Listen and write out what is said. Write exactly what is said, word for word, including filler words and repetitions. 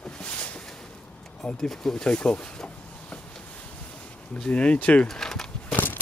Are difficult to take off. Because you need to.